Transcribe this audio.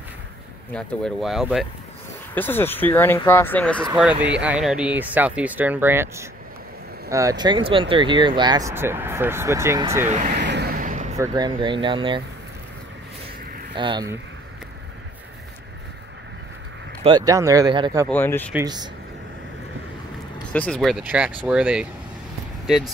You have to wait a while, but this is a street running crossing. This is part of the INRD Southeastern branch. Trains went through here last for switching for Graham Grain down there. But down there they had a couple industries. So this is where the tracks were. They did